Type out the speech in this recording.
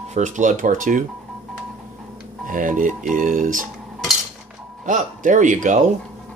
First Blood Part 2. And it is... Oh, there you go.